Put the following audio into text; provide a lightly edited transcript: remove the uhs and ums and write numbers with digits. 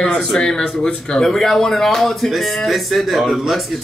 It's the same as the what you call it. Yeah, we got one in Arlington, man. They said that the Lux.